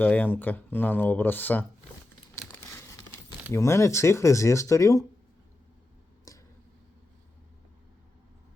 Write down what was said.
КМ нано образца. І в мене цих резисторів.